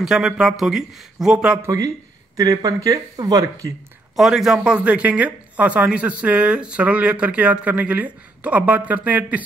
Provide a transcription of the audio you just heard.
संख्या में प्राप्त होगी, वो प्राप्त होगी 53 के वर्ग की। और एग्जाम्पल्स देखेंगे आसानी से सरल करके याद करने के लिए। तो अब बात करते हैं।